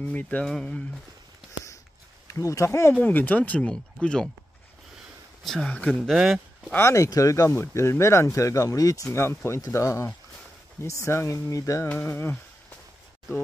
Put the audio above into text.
뭐 잠깐만 보면 괜찮지 뭐, 그죠? 자, 근데 안에 결과물, 열매란 결과물이 중요한 포인트다. 이상입니다.